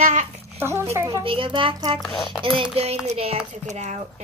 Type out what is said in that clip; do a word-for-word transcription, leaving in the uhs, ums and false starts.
The whole entire time? Like my bigger backpack, and then during the day I took it out.